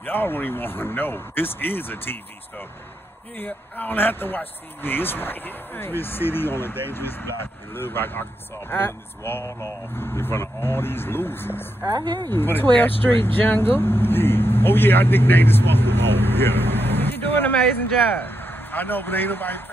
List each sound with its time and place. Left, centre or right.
0.0 s speech: left
3.3 s speech: left